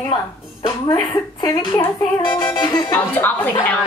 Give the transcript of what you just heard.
너무 재밌게 하세요. I'll click L.